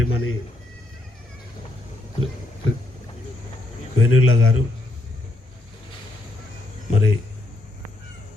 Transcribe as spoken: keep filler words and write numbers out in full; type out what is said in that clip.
మణి వెనుల గారు మరి.